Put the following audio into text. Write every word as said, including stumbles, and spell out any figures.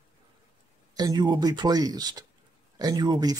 And you will be pleased, and you will be